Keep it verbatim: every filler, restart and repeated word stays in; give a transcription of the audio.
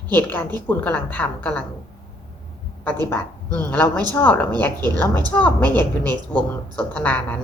เหตุการณ์ที่คุณกำลังทำกำลัง ปฏิบัติ อืมเราไม่ชอบเราไม่อยากเห็น เราไม่ชอบไม่อยากอยู่ในวงสนทนานั้น